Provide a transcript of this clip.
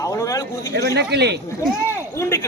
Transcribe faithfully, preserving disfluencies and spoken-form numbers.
அவ்வளவு நாள் குதி. என்ன கிளி? கூண்டு.